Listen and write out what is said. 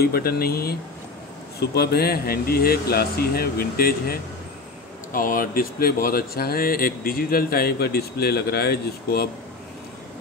Button नहीं है। Superb है, हैंडी है, क्लासी है, विंटेज है और डिस्प्ले बहुत अच्छा है। एक डिजिटल टाइप का डिस्प्ले लग रहा है जिसको अब।